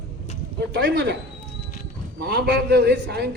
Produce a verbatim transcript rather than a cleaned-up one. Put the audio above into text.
Time ಅದ. ಮಹಾಭಾರತದಲ್ಲಿ ಸಾಯಂಕಾಲ.